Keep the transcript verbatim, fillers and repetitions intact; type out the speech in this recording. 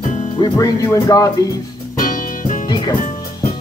We bring you in God these deacons.